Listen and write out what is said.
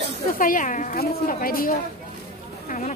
To saya, amo sumba pai rio. Amo.